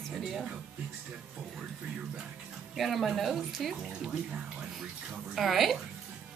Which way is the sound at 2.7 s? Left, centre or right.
Centre.